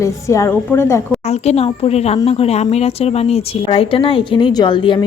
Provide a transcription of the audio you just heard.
এসেছি। আর ওপরে দেখো, কালকে না ওপরে রান্নাঘরে আমের আচার বানিয়েছিলাম, কড়াইটা না এখানেই জল দিয়ে আমি।